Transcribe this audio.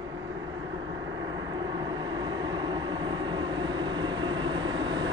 (no speech)